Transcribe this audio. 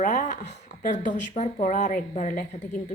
আপনার 10 বার পড়া আর একবার লেখাতে কিন্তু।